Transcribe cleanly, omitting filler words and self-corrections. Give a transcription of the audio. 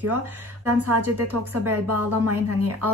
Ben sadece detoksa bel bağlamayın. Hani.